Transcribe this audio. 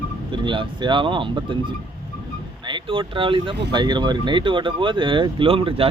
சரிங்களா? சேலம் 55. நைட்டு ஓட்டுற ட்ராவலிங் தான் இப்போ பயங்கரமாக இருக்குது. நைட்டு ஓட்டும் போது கிலோமீட்டர் ஜாஸ்தி.